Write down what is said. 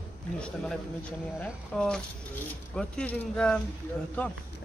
Ništa me lepo Mića nije rekao. Gotivim ga, to je to.